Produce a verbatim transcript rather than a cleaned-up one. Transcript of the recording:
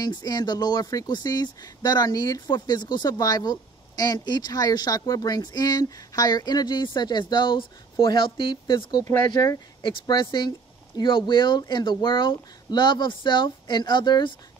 Brings in the lower frequencies that are needed for physical survival, and each higher chakra brings in higher energies such as those for healthy physical pleasure, expressing your will in the world, love of self and others.